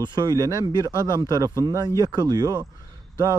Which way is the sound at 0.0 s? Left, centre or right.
Right.